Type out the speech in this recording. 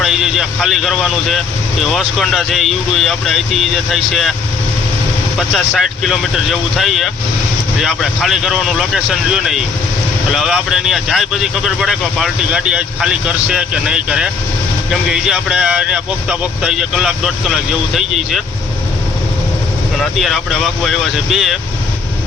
જે ખાલી કરવાનું છે એ હોસકોંડા છે, ઈવડું એ આપણે અહીંથી જે થાય છે 50-60 કિલોમીટર જેવું થાય છે, જે આપણે ખાલી કરવાનું લોકેશન રહ્યું ને એ. એટલે હવે આપણે ત્યાં જાય પછી ખબર પડે કે પાર્ટી ગાડી આજ ખાલી કરશે કે નહીં કરે. કેમ કે એ જે આપણે ત્યાં પોગતા પોગતા એ જે કલાક દોઢ કલાક જેવું થઈ જાય છે. અને અત્યારે આપણે વાગવા આવ્યા છે 2.